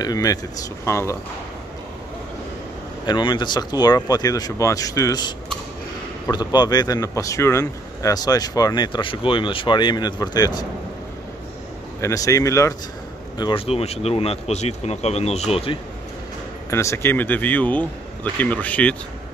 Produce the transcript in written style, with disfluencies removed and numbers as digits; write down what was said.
Ymmetit, subhanallah. E në momente të caktuara, patjetër që bëhet shtysë për të pa veten në pasqyrën e asaj çfarë ne trashëgojmë dhe çfarë jemi në të vërtetë. E nëse jemi lart, me vazhdu me qëndru në atë pozitë ku na ka vendosur Zoti. E nëse kemi deviju dhe kemi rrëshqit,